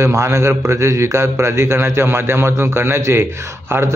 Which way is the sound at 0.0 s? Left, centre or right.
Right.